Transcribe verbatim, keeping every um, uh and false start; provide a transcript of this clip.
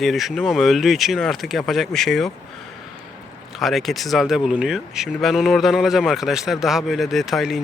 Diye düşündüm ama öldüğü için artık yapacak bir şey yok. Hareketsiz halde bulunuyor. Şimdi ben onu oradan alacağım arkadaşlar. Daha böyle detaylı.